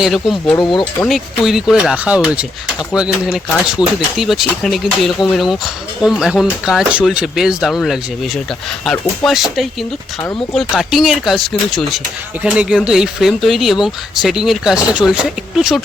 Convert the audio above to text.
এরকম বড় বড় অনেক তৈরি করে রাখা হয়েছে। কাকুরা কিন্তু এখানে কাজ করছে, দেখতেই পাচ্ছি। এখানে কিন্তু এরকম এরকম এখন কাজ চলছে, বেশ দারুণ লাগছে বিষয়টা। আর ওপাশটাই কিন্তু থার্মোকল কাটিংয়ের কাজ কিন্তু চলছে। এখানে কিন্তু এই ফ্রেম তৈরি এবং সেটিংয়ের কাজটা চলছে। একটু ছোট।